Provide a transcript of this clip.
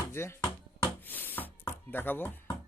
যে দেখাবো।